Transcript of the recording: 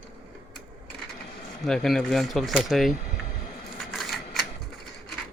দেখেন এভরিওয়ান, চলতেছে এই।